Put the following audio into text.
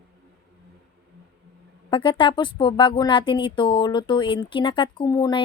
Pagkatapos po, bago natin ito lutuin, kinakat ko muna.